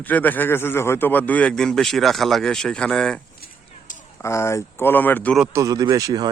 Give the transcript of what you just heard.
দেখা গেছে যে হয়তো বা দুই একদিন বেশি রাখা লাগে, সেখানে কলমের দূরত্ব যদি বেশি হয়।